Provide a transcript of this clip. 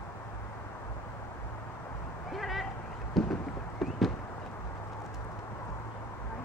Get it.